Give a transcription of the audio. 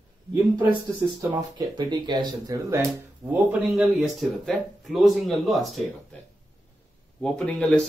Imprest system of petty cash ಅಂತ ಹೇಳಿದ್ರೆ opening ಅಲ್ಲಿ ಎಷ್ಟಿರುತ್ತೆ, ಕ್ಲೋಸಿಂಗ್ ಅಲ್ಲೂ ಅಷ್ಟೇ ಇರುತ್ತೆ. ಓಪನಿಂಗ್ ಅಲ್ಲಿ.